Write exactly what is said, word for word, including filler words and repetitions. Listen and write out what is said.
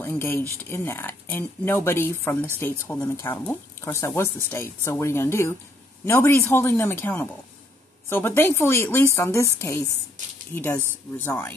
Engaged in that. And nobody from the state's holding them accountable. Of course, that was the state, so what are you gonna do? Nobody's holding them accountable. So, but thankfully, at least on this case, he does resign.